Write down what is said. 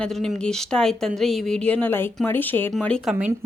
ಏನಾದರೂ ನಿಮಗೆ ಇಷ್ಟ ಆಯ್ತಂದರೆ ಈ ವಿಡಿಯೋನ ಲೈಕ್ ಮಾಡಿ, ಶೇರ್ ಮಾಡಿ, ಕಮೆಂಟ್.